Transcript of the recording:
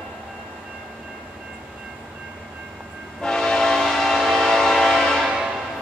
(no speech)